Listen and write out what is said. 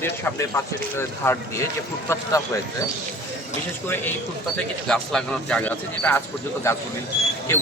সামনে পাঁচের ধার দিয়ে যে ফুটপাতটা হয়েছে, বিশেষ করে এই ফুটপাতে কিছু গাছ লাগানোর জায়গা আছে, যেটা আজ পর্যন্ত গাছগুলি কেউ